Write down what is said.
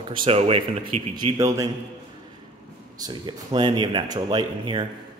Or so away from the PPG building, so you get plenty of natural light in here.